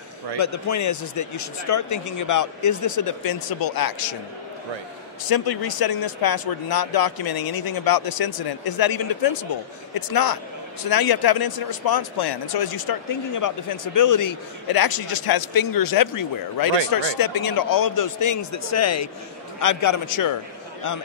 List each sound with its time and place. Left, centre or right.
0.4 s speech: left
5.3 s a man's voice: left